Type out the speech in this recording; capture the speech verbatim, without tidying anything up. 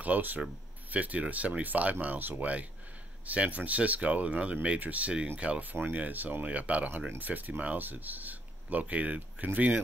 Closer, fifty to seventy-five miles away. San Francisco, another major city in California, is only about a hundred fifty miles. It's located conveniently.